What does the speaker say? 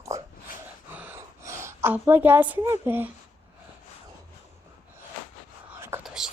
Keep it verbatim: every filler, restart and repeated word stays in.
Abla gelsene be. Arkadaşlar.